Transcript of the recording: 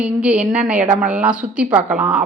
இங்கே என்னென்ன இடமெல்லாம் சுற்றி பார்க்கலாம்.